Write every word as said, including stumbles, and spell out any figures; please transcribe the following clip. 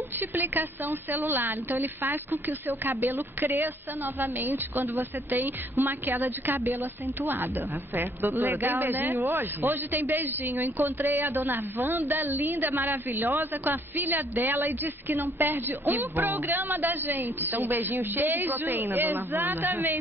Multiplicação celular. Então, ele faz com que o seu cabelo cresça novamente quando você tem uma queda de cabelo acentuada. Tá certo, doutora. tem beijinho Legal, né? hoje? Hoje tem beijinho. Encontrei a dona Wanda, linda, maravilhosa, com a filha dela e disse que não perde um programa da gente. Então, um beijinho cheio Beijo, de proteína, dona Wanda. Exatamente.